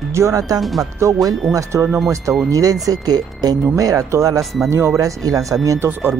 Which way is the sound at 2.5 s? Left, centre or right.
Right.